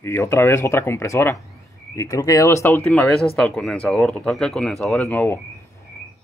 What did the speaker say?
Y otra vez otra compresora. Y creo que ya esta última vez hasta el condensador. Total que el condensador es nuevo.